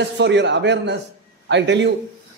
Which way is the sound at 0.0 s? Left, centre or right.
Right.